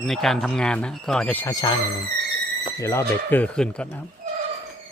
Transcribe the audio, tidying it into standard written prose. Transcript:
ในการทำงานนะก็จะช้าๆหน่อยนึง เดี๋ยวเราเบรกเกอร์ขึ้นก่อนนะครับ